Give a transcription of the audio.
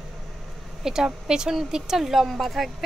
এটা পেছনের দিকটা লম্বা থাকবে।